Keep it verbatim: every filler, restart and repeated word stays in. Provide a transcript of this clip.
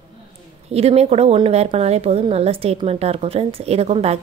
இதுவுமே கூட ஒன்று வேர் பண்ணாலே போதும், நல்ல ஸ்டேட்மெண்ட்டாக இருக்கும் ஃப்ரெண்ட்ஸ். இதுக்கும் பேக்.